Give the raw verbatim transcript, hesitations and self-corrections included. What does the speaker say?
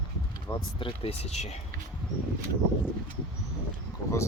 двадцять три тисячі. Кого.